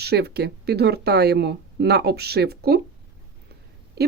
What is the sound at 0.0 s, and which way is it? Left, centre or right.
Speech, right.